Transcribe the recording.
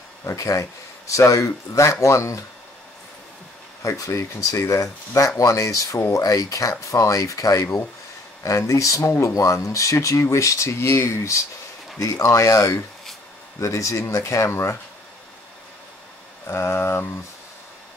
Okay, so that one, hopefully you can see there, that one is for a Cat5 cable, and these smaller ones, should you wish to use the I/O that is in the camera,